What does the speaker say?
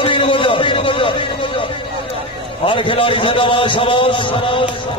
और खिलाड़ी जिंदाबाद, शाबाश।